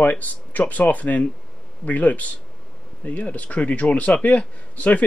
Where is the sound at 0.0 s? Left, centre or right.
Left.